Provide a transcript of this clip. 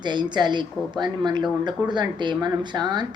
జయించాలి. కోపాన్ని మనలో ఉండకూడదంటే మనం శాంతి.